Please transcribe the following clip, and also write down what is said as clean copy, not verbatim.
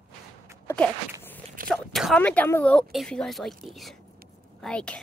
Okay, so comment down below if you guys like these. Like,